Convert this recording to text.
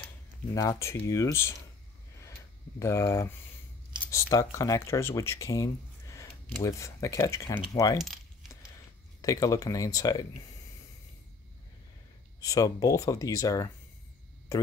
Not to use the stock connectors which came with the Catchcan. Why? Take a look on the inside. So both of these are 3.